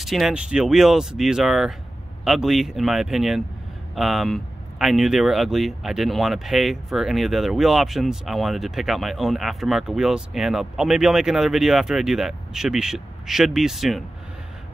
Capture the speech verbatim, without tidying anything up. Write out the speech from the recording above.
sixteen inch steel wheels. These are ugly in my opinion. Um, I knew they were ugly. I didn't want to pay for any of the other wheel options. I wanted to pick out my own aftermarket wheels, and I'll, I'll maybe I'll make another video after I do that. Should be sh- should be soon.